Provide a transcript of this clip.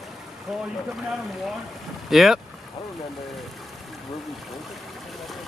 Paul, you coming out on the water? Yep. I don't remember. Were we drinking?